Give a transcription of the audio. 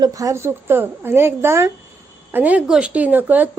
फार चुकतं. अनेकदा अनेक गोष्टी नकळत.